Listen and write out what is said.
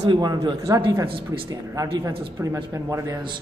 We want to do it because our defense is pretty standard. Our defense has pretty much been what it is.